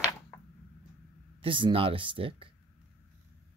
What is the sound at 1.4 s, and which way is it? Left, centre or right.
Speech, right.